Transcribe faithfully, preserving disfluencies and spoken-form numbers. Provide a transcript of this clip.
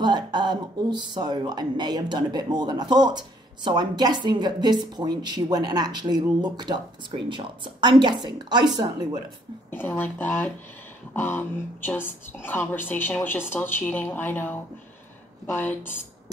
But um, also, I may have done a bit more than I thought. So I'm guessing at this point she went and actually looked up the screenshots. I'm guessing. I certainly would have. Anything like that. Um, just conversation, which is still cheating, I know. But